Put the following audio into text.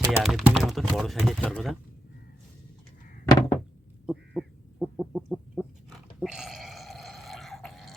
এই আগের দিনের মতো বড় সাইজের চরগদা।